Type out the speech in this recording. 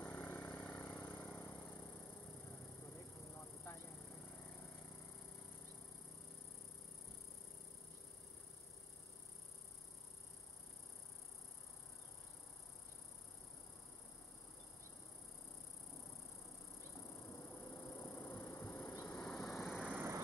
ตัวเล็กมันนอนอยู่ใต้เนี่ย